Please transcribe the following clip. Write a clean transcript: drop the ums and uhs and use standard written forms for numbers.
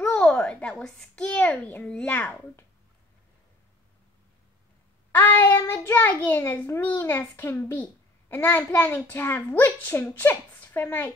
Roar that was scary and loud. I am a dragon as mean as can be, and I'm planning to have witch and chips for my